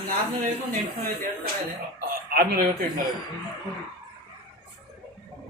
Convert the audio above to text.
650, ಒಂದು 850, ಎರಡು ಥರ ಇದೆ. 650, 850.